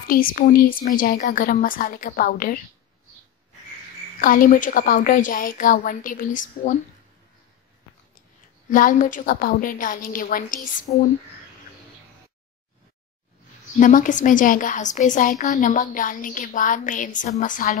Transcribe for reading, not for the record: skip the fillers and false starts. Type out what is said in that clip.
Teaspoon ही इसमें जाएगा गरम मसाले का पाउडर। काली मिर्चों का पाउडर जाएगा 1 टेबलस्पून। लाल मिर्चों का पाउडर डालेंगे 1 टीस्पून। नमक इसमें जाएगा हस्बे जायका। नमक डालने के बाद मैं इन सब मसालों।